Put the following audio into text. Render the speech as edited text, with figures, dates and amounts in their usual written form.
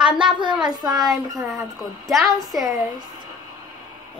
I'm not putting my slime because I have to go downstairs.